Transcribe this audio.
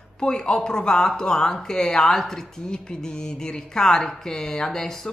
Poi ho provato anche altri tipi di ricariche adesso.